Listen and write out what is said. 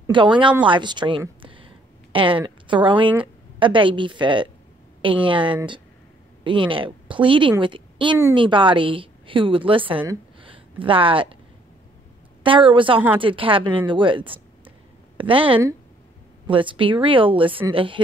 Going on live stream and throwing a baby fit and, you know, pleading with anybody who would listen that there was a haunted cabin in the woods. But then, let's be real, listen to